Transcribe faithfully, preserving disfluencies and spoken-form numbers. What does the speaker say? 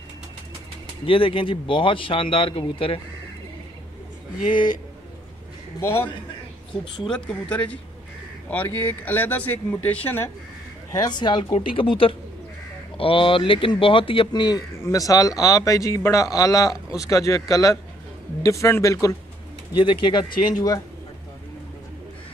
ये देखें जी, बहुत शानदार कबूतर है, ये बहुत खूबसूरत कबूतर है जी। और ये एक अलहदा से एक म्यूटेशन है, है सियालकोटी कबूतर और लेकिन बहुत ही अपनी मिसाल आप है जी। बड़ा आला उसका जो है कलर डिफरेंट बिल्कुल, ये देखिएगा चेंज हुआ है।